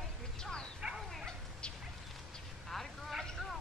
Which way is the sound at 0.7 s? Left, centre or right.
Centre.